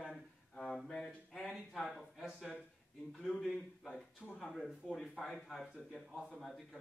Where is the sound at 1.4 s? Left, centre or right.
Centre.